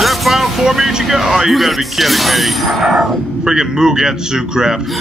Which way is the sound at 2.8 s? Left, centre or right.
Centre.